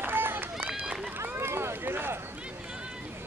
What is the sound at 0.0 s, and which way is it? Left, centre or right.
Run, right.